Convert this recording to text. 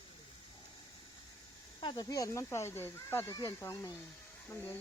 ป้าตะเพียนมันไปเดี๋ยวป้าตะเพียนสองแม่มันเหลือ